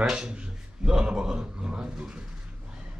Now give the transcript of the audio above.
Краще вже. Да, набагато. Набагато. Дуже.